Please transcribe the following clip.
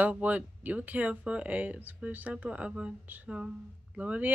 What you care for is, for example, I want some.